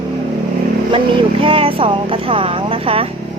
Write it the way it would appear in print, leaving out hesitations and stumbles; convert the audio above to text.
มันมีอยู่แค่2กระถางนะคะ